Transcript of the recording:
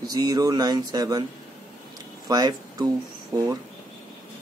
097524।